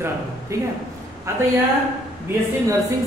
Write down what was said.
ठीक आहे. आता या BSc nursing.